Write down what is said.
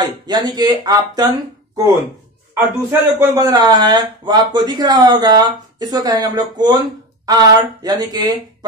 यानी कि आपतन कोण। और दूसरा जो कोण बन रहा है वो आपको दिख रहा होगा, इसको कहेंगे हम लोग कोण आर यानी कि।